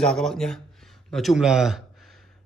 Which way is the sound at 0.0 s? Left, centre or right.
Centre.